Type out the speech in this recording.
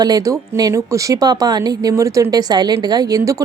లేదు, నేను ఖుషి పాప అని నిమురుతుంటే సైలెంట్గా ఎందుకు?